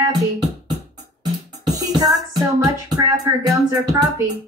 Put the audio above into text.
Happy. She talks so much crap her gums are proppy.